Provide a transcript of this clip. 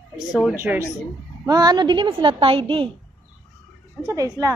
Soldiers. Mga ano, dili man sila tidy. Unsa day sila?